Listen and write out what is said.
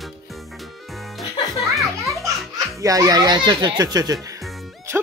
いやいやいや、ちょ。